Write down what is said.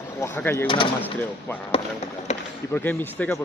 Oaxaca y una más, creo. Bueno, no tengo muy claro. ¿Y por qué Mixteca?